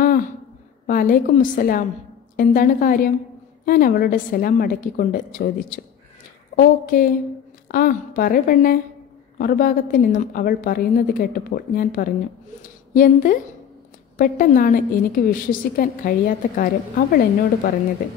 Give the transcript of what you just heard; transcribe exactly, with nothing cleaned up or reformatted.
ആ, വലൈക്കും അസ്സലാം. എന്താണ് കാര്യം? ഞാൻ അവളുടെ സലാം മടക്കിക്കൊണ്ട് ചോദിച്ചു. ഓക്കേ. ആ, പറ പെണ്ണേ. മറുഭാഗത്ത് നിന്നും അവൾ പറയുന്നത് കേട്ടപ്പോൾ ഞാൻ പറഞ്ഞു. എന്ത്? പെട്ടെന്നാണ് എനിക്ക് വിശ്വസിക്കാൻ കഴിയാത്ത കാര്യം അവൾ എന്നോട് പറഞ്ഞത്.